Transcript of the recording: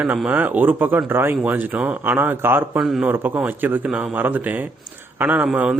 நம்ம ஒரு பக்கம் டிராயிங் வரைஞ்சிட்டோம். ஆனால் கார்பன் இன்னொரு பக்கம் வைக்கிறதுக்கு நான் மறந்துட்டேன். ஆனால் நம்ம வந்து